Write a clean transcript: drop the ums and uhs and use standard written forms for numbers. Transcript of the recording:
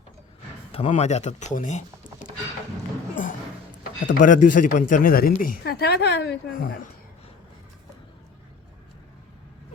थांबा, माझ्या हातात फोन आहे. आता बऱ्याच दिवसाची पंक्चर नाही झाली ना ती. हा, थांबा थांबा, मी तुम्हाला काढते.